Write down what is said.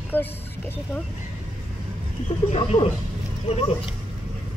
Tikus kat situ. Tikus tu apa? Tikus.